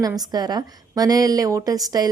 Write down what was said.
ನಮಸ್ಕಾರ. ಮನೆಯಲ್ಲೇ hotel style.